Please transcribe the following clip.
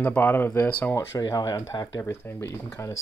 In the bottom of this, I won't show you how I unpacked everything, but you can kind of